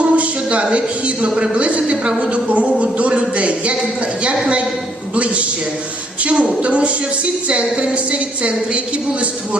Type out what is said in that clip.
Що да, необхідно приблизити правову допомогу до людей якнайближче. Чому? Тому що всі центри, місцеві центри, які були створені,